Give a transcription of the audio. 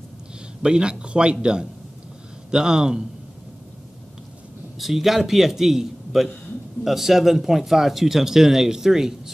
But you're not quite done. So you got a PFD, but of 7.52 times 10 to the negative 3.